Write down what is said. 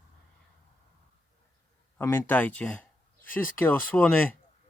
Pamiętajcie, wszystkie osłony.